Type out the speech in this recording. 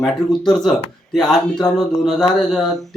Matric उत्तरचं, ते आज मित्रांनो 2000.